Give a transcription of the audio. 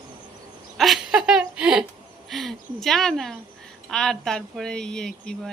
যা না। আর তারপরে ইয়ে কি বলে।